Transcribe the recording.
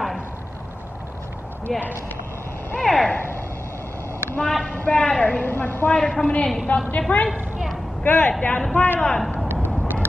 Yes. There. Much better. He was much quieter coming in. You felt the difference? Yeah. Good. Down the pylon.